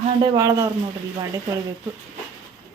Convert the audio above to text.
ಭಾಂಡೆ ಭಾಳ ಅದಾವ್ರಿ ನೋಡ್ರಿ, ಇಲ್ಲಿ ಭಾಂಡೆ ತೊಳಿಬೇಕು.